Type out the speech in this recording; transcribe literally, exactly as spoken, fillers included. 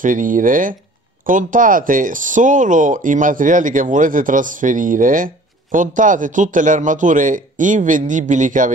Trasferire, contate solo i materiali che volete trasferire, contate tutte le armature invendibili che avete.